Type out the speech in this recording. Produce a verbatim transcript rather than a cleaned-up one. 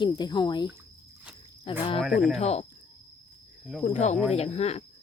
กินแต่หอย แล้วก็ปุ่นทอก ปุ่นทอกมีแต่อย่างหัก